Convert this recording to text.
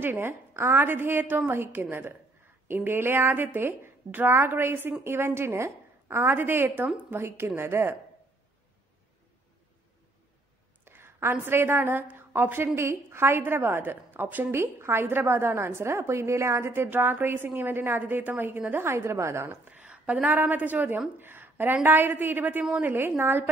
ആതിഥേയത്വം വഹിക്കുന്നത്? ഇന്ത്യയിലെ ആദ്യത്തെ ഡ്രാഗ് റേസിംഗ് ഇവന്റിന് ആതിഥേയത്വം വഹിക്കുന്നത്? ആൻസർ ഏതാണ്? Option D Hyderabad. Option D Hyderabad ആണ് ആൻസർ. അപ്പോൾ ഇന്ത്യയിലെ ആദ്യത്തെ ഡ്രാഗ് റേസിംഗ് ഇവന്റിന് ആതിഥേയത്വം വഹിക്കുന്നത് ഹൈദരാബാദാണ്. 16-ാമത്തെ ചോദ്യം, 2023-ലെ